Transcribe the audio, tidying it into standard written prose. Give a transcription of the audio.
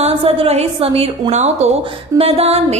सांसद रहे समीर उणाव को मैदान में।